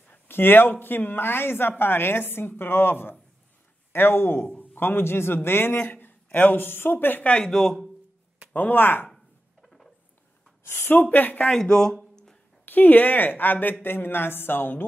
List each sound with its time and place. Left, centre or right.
0.1 s speech: left
5.8 s a man's voice: left
7.4 s speech: centre
8.5 s speech: left
9.1 s a sound: centre
10.6 s speech: left
11.4 s speech: centre
12.6 s speech: left